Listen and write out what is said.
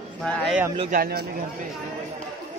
आए, हम लोग जाने वाले घर पे.